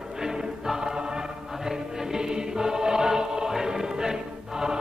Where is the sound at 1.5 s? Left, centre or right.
Centre.